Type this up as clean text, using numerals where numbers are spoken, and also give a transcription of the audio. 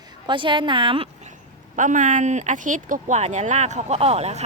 พอแช่น้ำ ประมาณอาทิตย์กว่าๆเนี่ยรากเขาก็ออกแล้วค่ะ